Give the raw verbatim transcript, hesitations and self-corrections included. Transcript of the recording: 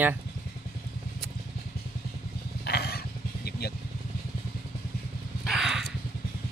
Nha. À, giật giật.